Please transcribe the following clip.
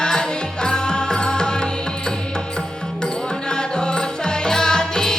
काही गुण दोष याती.